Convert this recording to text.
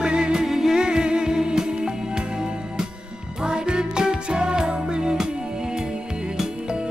Me? Why didn't you tell me?